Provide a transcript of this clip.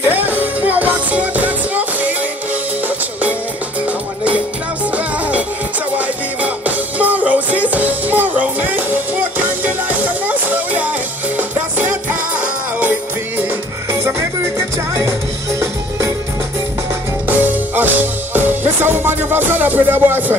Yeah, more wax, more tax, more feeling. But you know, I wanna get closer, so I give her more roses, more romance, more candlelight, and more slow life. That's not how it be. So maybe we can try it. Mr. Woman, you've fed up with your boyfriend.